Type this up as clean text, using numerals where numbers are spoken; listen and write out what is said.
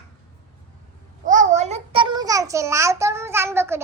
ও হলুদ তরমুজ আনছে, লাল তরমুজ আনবে করে।